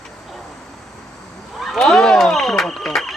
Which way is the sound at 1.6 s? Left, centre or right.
Centre.